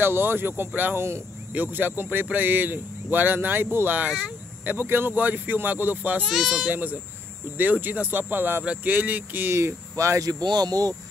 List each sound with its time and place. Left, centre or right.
0.0 s speech: right
1.5 s speech: right
6.2 s speech: centre
6.7 s speech: right
9.5 s speech: right
10.4 s speech: right